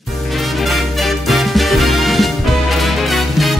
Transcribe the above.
(no speech)